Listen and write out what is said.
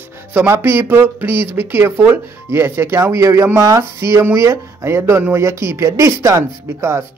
So my people, please be careful. Yes, you can wear your mask same way, and you don't know you keep your distance, because